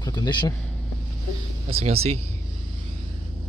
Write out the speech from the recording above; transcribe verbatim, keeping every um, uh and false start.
Condition, as you can see.